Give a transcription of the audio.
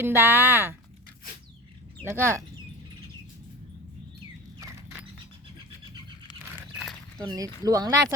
นดา แล้วก็ ต้นนี้หลวงราช